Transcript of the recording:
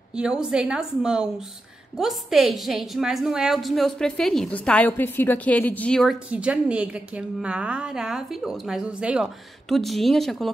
E eu usei nas mãos. Gostei, gente, mas não é um dos meus preferidos, tá? Eu prefiro aquele de orquídea negra, que é maravilhoso. Mas usei, ó, tudinho, eu tinha colocado.